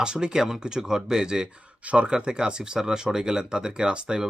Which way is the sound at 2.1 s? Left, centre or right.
Right.